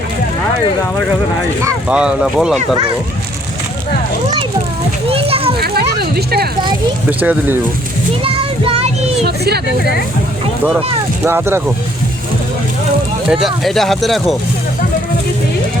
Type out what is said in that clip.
নাই, ওটা আমার কাছে নাই। হ্যাঁ, না বললাম, তারপরও। 20 টাকা দিলি। ধরো না, হাতে রাখো, এটা এটা হাতে রাখো।